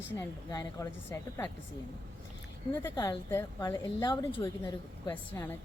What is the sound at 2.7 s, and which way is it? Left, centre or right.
A woman's voice, centre.